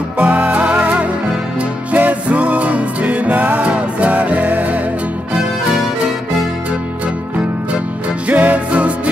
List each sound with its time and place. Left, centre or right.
0.2 s music: right
8.3 s music: right